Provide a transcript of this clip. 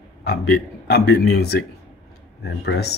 Upbeat music. Then press.